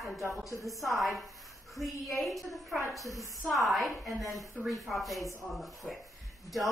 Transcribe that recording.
And double to the side, plie to the front, to the side, and then 3 frappes on the quick.